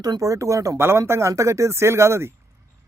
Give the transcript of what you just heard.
Product కొనటం, బలవంతంగా అంటగట్టేది sale కాదు అది.